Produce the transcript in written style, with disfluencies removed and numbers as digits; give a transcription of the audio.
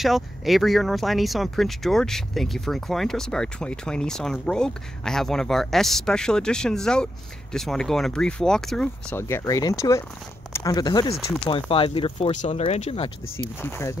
Avery here at Northland Nissan Prince George. Thank you for inquiring to us about our 2020 Nissan Rogue. I have one of our S Special Editions out. Just want to go on a brief walkthrough, so I'll get right into it. Under the hood is a 2.5 liter four-cylinder engine matched with the CVT transmission.